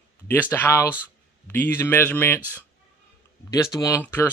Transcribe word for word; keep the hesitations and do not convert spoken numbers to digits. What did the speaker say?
This the house, these the measurements, this the one person.